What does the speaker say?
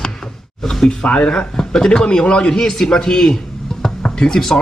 แล้วก็ปิดฝาเลยนะฮะเราจะนึ่งบะหมี่ของเราอยู่ที่ 10 นาที ถึง 12